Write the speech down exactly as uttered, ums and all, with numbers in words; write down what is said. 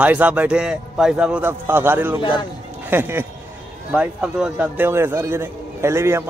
भाई साहब बैठे हैं, भाई साहब को तो आप सारे लोग जानते हैं, भाई साहब तो आप जानते होंगे सारे जने, पहले भी हम।